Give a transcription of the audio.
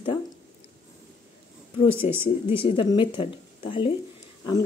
The process, this is the method. তাহলে আমরা